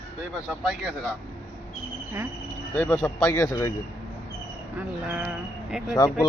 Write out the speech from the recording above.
পেঁপে সব পাইকে গেছে গা। হ্যাঁ, পেঁপে সব পাইকে গেছে এই যে। আল্লাহ, সবগুলো।